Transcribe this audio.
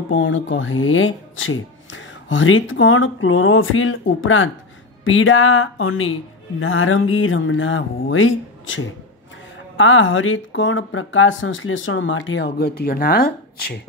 પણ કહે છે. હરિતકણ ક્લોરોફિલ ઉપરાંત પીળા અને નારંગી રંગના હોય છે. આ હરિતકણ પ્રકાશ સંશ્લેષણ માટે અગત્યના છે.